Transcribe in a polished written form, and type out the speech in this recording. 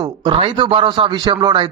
Rythu Bharosa విషయంలోనైతే.